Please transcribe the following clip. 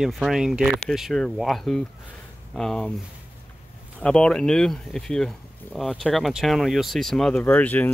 Frame, Gary Fisher, Wahoo. I bought it new. If you check out my channel, you'll see some other versions.